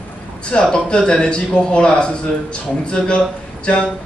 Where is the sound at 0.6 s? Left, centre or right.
Left.